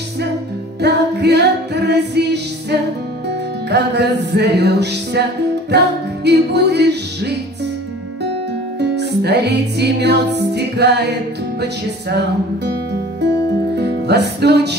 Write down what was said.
Так и отразишься, как отзовешься, так и будешь жить. Столетий мед стекает по часам. Восточный.